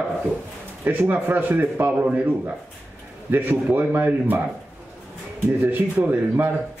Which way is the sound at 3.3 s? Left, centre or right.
Right.